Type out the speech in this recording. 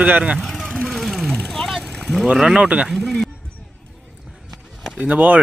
இருக்காருங்க. ஒரு ரன் அவுட்டுங்க. இந்த பால்.